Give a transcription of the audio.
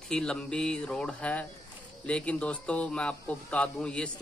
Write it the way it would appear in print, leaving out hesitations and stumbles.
ही लंबी रोड है, लेकिन दोस्तों मैं आपको बता दूं ये।